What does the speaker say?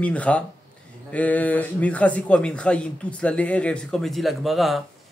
Mincha. Mincha, c'est quoi Mincha? Yimtutz la le'erev, c'est comme dit la Gemara.